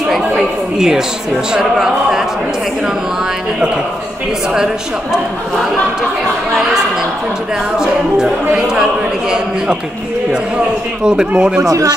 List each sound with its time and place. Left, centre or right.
0.4 s a woman's voice: centre
7.8 s speech: centre
11.1 s speech: centre